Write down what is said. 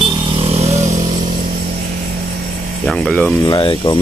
Yang belum like,